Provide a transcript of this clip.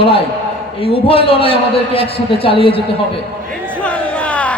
লড়াই, এই উভয় লড়াই আমাদেরকে একসাথে চালিয়ে যেতে হবে।